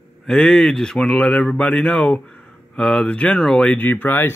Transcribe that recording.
Hey, just want to let everybody know the general AG price.